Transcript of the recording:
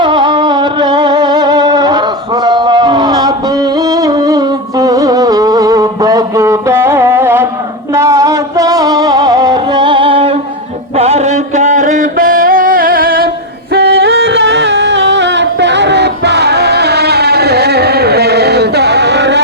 নবীজি দেখবেন নজরে, পার করবেন সিরাতের পারে।